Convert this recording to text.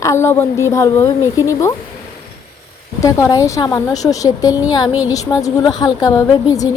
আর লবণ দিয়ে ভালোভাবে মেখে নিব। একটা কড়াইয়ে সামান্য সর্ষের তেল নিয়ে আমি ইলিশ মাছগুলো হালকাভাবে ভেজে।